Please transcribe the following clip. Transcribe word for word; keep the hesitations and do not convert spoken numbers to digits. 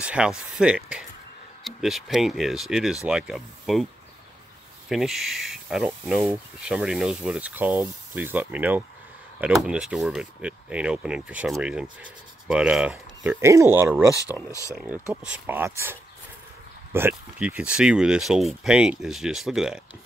How thick this paint is. It is like a boat finish. I don't know if somebody knows what it's called. Please let me know. I'd open this door, but it ain't opening for some reason. But uh, there ain't a lot of rust on this thing. There are a couple spots. But you can see where this old paint is just, look at that.